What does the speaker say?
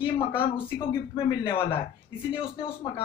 ये मकान उसी को गिफ्ट में मिलने वाला है, इसीलिए उसने उस मकान।